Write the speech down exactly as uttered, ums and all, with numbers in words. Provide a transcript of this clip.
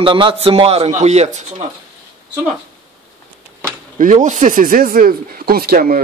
Condamnat să moară în cuieț. Sunați. Sunați. Eu o să sesizez, cum se cheamă,